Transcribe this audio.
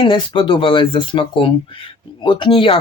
Не сподобалась за смаком. От ніяк.